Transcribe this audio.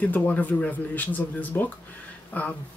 Into one of the revelations of this book.